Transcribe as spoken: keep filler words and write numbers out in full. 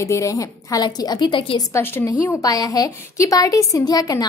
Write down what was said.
दे रहे हैं। हालांकि अभी तक ये स्पष्ट नहीं हो पाया है कि पार्टी सिंधिया का नाम।